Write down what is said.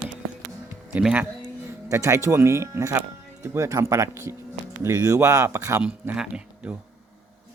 เห็นไหมฮะ จะใช้ช่วงนี้นะครับเพื่อทำประหลัดขิกหรือว่าประคำนะฮะเนี่ยดู